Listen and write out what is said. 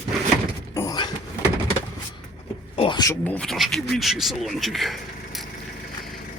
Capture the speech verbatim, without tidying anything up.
О, О, щоб був трошки більший салончик.